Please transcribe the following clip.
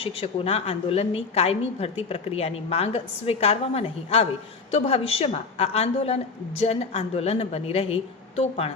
શિક્ષકોના આંદોલનની કાયમી ભરતી પ્રક્રિયાની માંગ સ્વીકારવામાં નહીં આવે તો ભવિષ્યમાં આ આંદોલન જન આંદોલન બની રહે તો પણ.